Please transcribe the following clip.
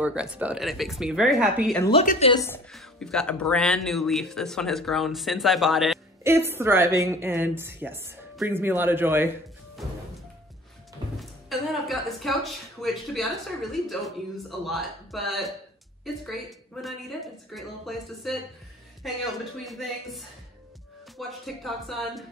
Regrets about, and it makes me very happy. And look at this, we've got a brand new leaf. This one has grown since I bought it. It's thriving and yes, brings me a lot of joy. And then I've got this couch, which to be honest, I really don't use a lot, but it's great when I need it. It's a great little place to sit, hang out between things, watch TikToks on.